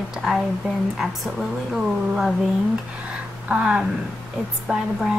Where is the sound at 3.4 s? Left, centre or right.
Centre.